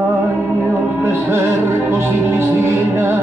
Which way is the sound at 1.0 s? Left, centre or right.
Right.